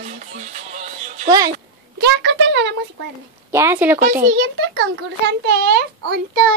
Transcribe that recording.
¿Cuál? Ya, córtale la música. Ya se lo corté. El siguiente concursante es Ontoy.